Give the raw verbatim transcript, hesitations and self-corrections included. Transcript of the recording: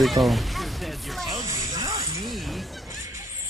Ikaw. Says you're ugly, not me.